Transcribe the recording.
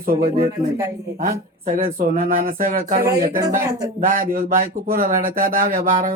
सोबत देत नाही. काही नाही. हा, सगळं सोनं नाणं सगळं काढून घेतात. सगळं इकडंच राहतं. 10 दिवस बायको पोरं रडत्या, 10व्या 12.